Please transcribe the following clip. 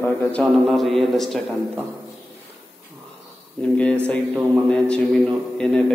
Gajanana real estate ಅಂತ. ನಿಮಗೆ site, ಮನೆ, ಜಮೀನು ಏನೇ.